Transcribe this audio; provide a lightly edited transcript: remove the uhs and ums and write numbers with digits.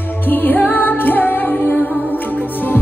기억해요.